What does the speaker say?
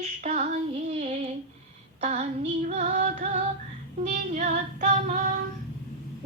ये তান্নিবোধ দ্বিজোত্তমা।